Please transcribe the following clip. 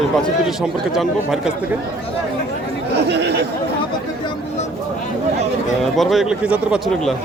এই বাছুর দুটি সম্পর্কে জানবো ভাইয়ের কাছ থেকে। বড় ভাই, এগুলো কি জাতের বাছুর এগুলা?